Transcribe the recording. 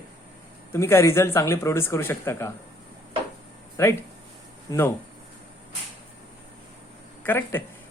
तुम्ही काय रिझल्ट चांगले प्रोड्यूस करू शकता का? Right? No, correct.